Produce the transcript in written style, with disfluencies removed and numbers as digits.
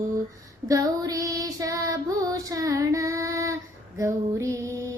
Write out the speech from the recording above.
Gaurisha Bhushan Gauri.